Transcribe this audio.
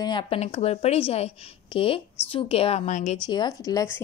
આપણને ખબર પડી જાય કે શું કહેવા માંગે છે. એવા કેટલાક.